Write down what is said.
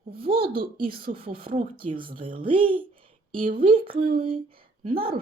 Воду із сухофруктів злили і виклили на.